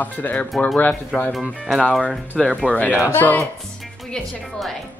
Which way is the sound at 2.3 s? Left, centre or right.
Left.